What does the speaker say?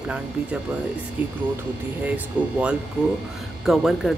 Plant भी जब इसकी ग्रोथ होती है, इसको वॉल को कवर कर।